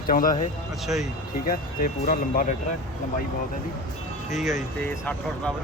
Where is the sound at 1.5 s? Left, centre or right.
Left.